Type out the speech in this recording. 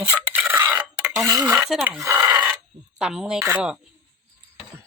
เอาให้มันหมดเสียดาย ตำเมื่อยกะดอก